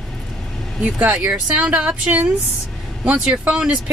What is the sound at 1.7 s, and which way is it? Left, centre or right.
Speech, right.